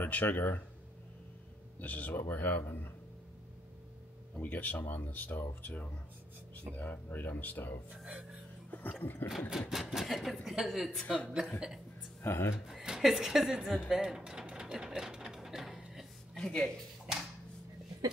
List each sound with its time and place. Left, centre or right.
0.0 s speech: left
1.8 s speech: left
4.4 s speech: left
7.9 s speech: centre
8.6 s a sound: left
9.0 s speech: left
9.5 s speech: centre
12.2 s speech: left
12.6 s speech: centre
16.3 s speech: centre
17.1 s a sound: centre